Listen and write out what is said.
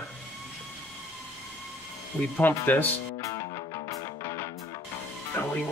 We pump this. And we